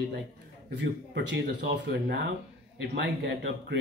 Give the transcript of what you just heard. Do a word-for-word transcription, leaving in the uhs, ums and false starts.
Like if you purchase the software now, it might get upgraded.